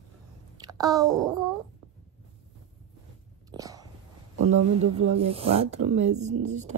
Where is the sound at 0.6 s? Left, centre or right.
Centre.